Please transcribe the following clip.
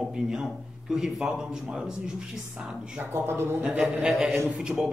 Opinião que o Rivaldo é um dos maiores injustiçados da Copa do Mundo no futebol.